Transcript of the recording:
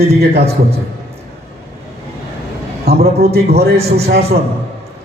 এদিকে কাজ করছে। আমরা প্রতি ঘরে সুশাসন।